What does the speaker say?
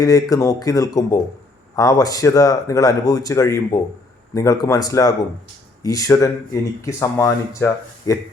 നോക്കി നിൽക്കുമ്പോൾ, ആ വശ്യത നിങ്ങൾ അനുഭവിച്ചു കഴിയുമ്പോൾ നിങ്ങൾക്ക് മനസ്സിലാകും, ഈശ്വരൻ എനിക്ക് സമ്മാനിച്ച.